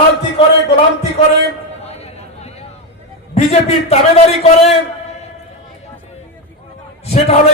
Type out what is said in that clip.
করে, গোলামতি করে, বিজেপির তাবেদারি করে, সেটা হলো।